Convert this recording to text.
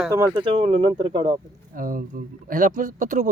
तुम्हाला त्याच्यावर नंतर काढू आपण. ह्याला पत्र.